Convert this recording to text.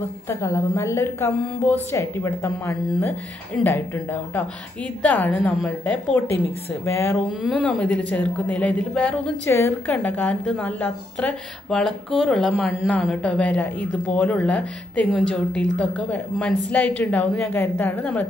കറുത്ത കളർ, നല്ലൊരു കമ്പോസ്റ്റായിട്ട് ഇവിടുത്തെ മണ്ണ് ഉണ്ടായിട്ടുണ്ടാവും കേട്ടോ. ഇതാണ് നമ്മളുടെ പോട്ടി മിക്സ്. വേറെ ഒന്നും നമ്മൾ ഇതിൽ ചേർക്കുന്നില്ല. ഇതിൽ വേറെ ഒന്നും ചേർക്കണ്ട, കാരണം ഇത് നല്ല അത്ര വളക്കൂറുള്ള മണ്ണാണ് കേട്ടോ. വരാ ഇതുപോലുള്ള തെങ്ങും ചോട്ടിയിലത്തൊക്കെ മനസ്സിലായിട്ടുണ്ടാവും ഞാൻ കരുതാണ്. നമ്മൾ.